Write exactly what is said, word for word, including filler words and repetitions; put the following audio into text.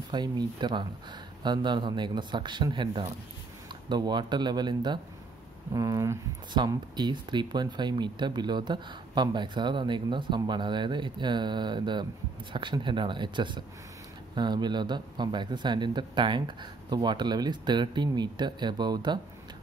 Five metre ആണ്. അതെന്താണ് തന്നേക്കുന്നത്? Suction ഹെഡാണ്. The water level in the sump is three point five meter below the pump axis. അത് തന്നേക്കുന്ന സമ്പാണ്, അതായത് ഇത് suction ഹെഡാണ് H S below the pump axis, and in the tank the water level is thirteen meter above the.